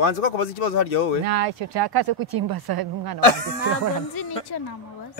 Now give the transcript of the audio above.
Wanze ko akubaza ikibazo harya wowe? Ntacyo nshaka se kukimbaza n'umwana wanjye. Ntabwo nzi n'icyo namubaza.